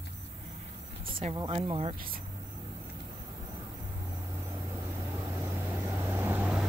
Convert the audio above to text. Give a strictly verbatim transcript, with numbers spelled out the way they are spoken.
Several unmarked.